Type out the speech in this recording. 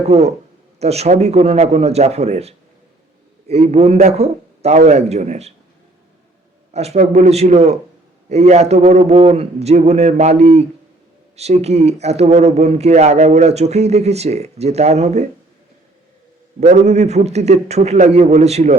দেখো, তা সবই কোনো না কোনো জাফরের। এই বোন দেখো, তাও একজনের। আশফাক বলেছিল, এই এত বড় বোন, যে বোনের মালিক, সে কি এত বড় বোনকে আগাগোড়া চোখেই দেখেছে যে তার হবে? বড় বিবি ফুর্তিতে ঠোঁট লাগিয়ে বলেছিল,